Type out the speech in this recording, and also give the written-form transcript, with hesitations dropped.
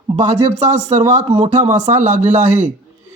भाजपचा सर्वात मोठा मासा लागलेला आहे.